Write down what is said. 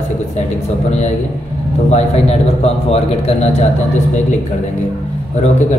से कुछ settings open हो जाएगी। तो वाईफाई नेटवर्क को हम फॉरगेट करना चाहते हैं तो इस पर क्लिक कर देंगे और ओके कर।